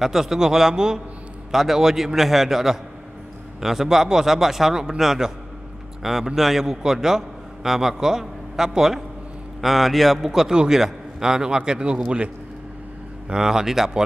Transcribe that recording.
Kato setengoh ulamo, takdok wajib menahe dok doh. Ha, sebab apo? Sebab syarak benar doh. Ha, benar yo buko doh. Ha, mako tak apolah. Ha, dio buko teruh gi lah. Ha, nok make teruh ke buleh. Ha, hok ni tak apo.